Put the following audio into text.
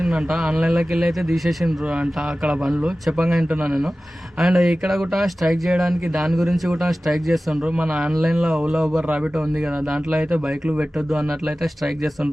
అంట ఆన్లైన్లోకి వెళ్ళి అయితే తీసేసిండ్రు అంట అక్కడ బండ్లు, చెప్పంగా వింటున్నా నేను. అండ్ ఇక్కడ కూడా స్ట్రైక్ చేయడానికి దాని గురించి కూడా స్ట్రైక్ చేస్తుండ్రు. మన ఆన్లైన్లో ఓలా, ఊబర్, ర్యాపిడో ఉంది కదా, దాంట్లో అయితే బైక్లు పెట్టొద్దు అన్నట్లయితే స్ట్రైక్ చేస్తుండ్రు.